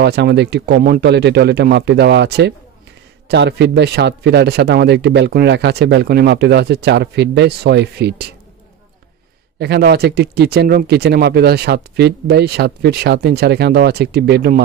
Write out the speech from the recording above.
আছে আমাদের একটি কমন টয়লেট, এই টয়লেটের মাপটি দেওয়া আছে 4 feet by 7 fit. আর এটার সাথে আমাদের একটি ব্যালকনি রাখা আছে, ব্যালকনির মাপটি দেওয়া আছে 4 feet by 6 fit. এখানে দেওয়া আছে একটি কিচেন রুম, কিচেনের মাপটি দেওয়া আছে 7 feet by 7 fit 7 inch. আর এখানে দেওয়া আছে একটি বেডরুম।